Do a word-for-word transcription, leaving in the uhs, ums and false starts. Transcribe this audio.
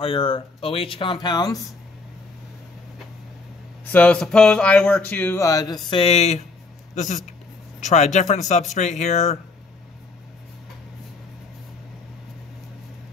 Are your O H compounds. So suppose I were to uh, just say, this is, try a different substrate here.